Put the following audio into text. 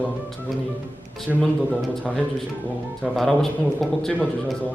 두 분이 질문도 너무 잘 해주시고 제가 말하고 싶은 걸 꼭꼭 집어주셔서.